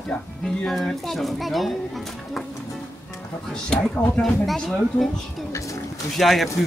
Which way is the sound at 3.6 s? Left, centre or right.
Centre.